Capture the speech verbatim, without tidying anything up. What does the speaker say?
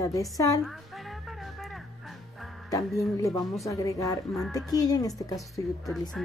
De sal. También le vamos a agregar mantequilla, en este caso estoy utilizando